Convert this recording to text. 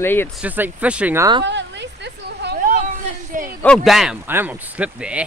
It's just like fishing, huh? Well, at least this will hold on. Oh, damn! I almost slipped there.